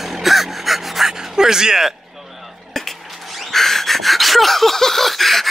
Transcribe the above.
Where's he at? Bro.